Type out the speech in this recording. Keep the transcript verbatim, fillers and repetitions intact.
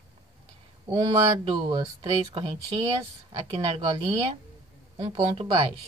Uma, duas, três correntinhas aqui na argolinha, um ponto baixo.